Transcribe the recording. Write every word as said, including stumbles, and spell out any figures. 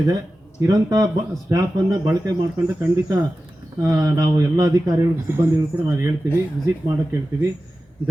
ಇದೆ. ಇರೋಂಥ ಬ ಸ್ಟಾಫನ್ನು ಬಳಕೆ ಮಾಡ್ಕೊಂಡು ಖಂಡಿತ ಆ, ನಾವು ಎಲ್ಲ ಅಧಿಕಾರಿಗಳು, ಸಿಬ್ಬಂದಿಗಳು ಕೂಡ ನಾವು ಹೇಳ್ತೀವಿ, ವಿಸಿಟ್ ಮಾಡೋಕ್ಕೆ ಹೇಳ್ತೀವಿ.